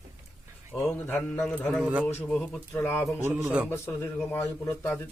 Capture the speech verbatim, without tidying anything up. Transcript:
ওং ধান্যং ধনং পশু বহুপুত্র লাভং সংবৎসর দীর্ঘমায়ু পুনত্তাদি।